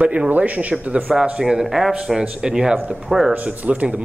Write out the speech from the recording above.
But in relationship to the fasting and then abstinence, and you have the prayer, so it's lifting the